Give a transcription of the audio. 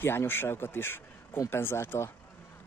Hiányosságokat is kompenzálta.